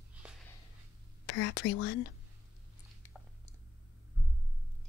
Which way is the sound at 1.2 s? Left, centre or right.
Left.